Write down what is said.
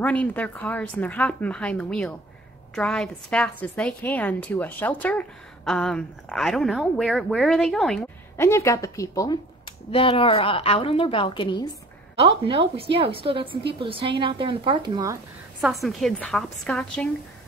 Running to their cars and they're hopping behind the wheel. Drive as fast as they can to a shelter. I don't know, where are they going? And you've got the people that are out on their balconies. Oh, no, we still got some people just hanging out there in the parking lot. Saw some kids hopscotching.